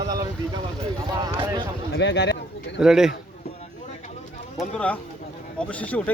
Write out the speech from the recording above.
Ready. বন্ধুরা, অবশেষে উঠে।